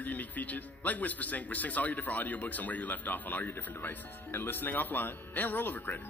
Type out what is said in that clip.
Unique features like WhisperSync, which syncs all your different audiobooks and where you left off on all your different devices, and listening offline, and rollover credit.